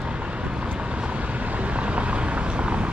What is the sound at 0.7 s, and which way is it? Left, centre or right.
Vehicle, right.